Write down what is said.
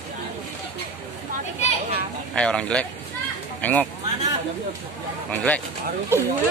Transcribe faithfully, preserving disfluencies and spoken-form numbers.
Eh, orang jelek. Nengok. Orang jelek.